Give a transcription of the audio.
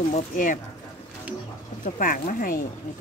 ออบแอบ ก็ฝากมาให้